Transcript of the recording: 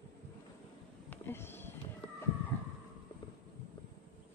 よし。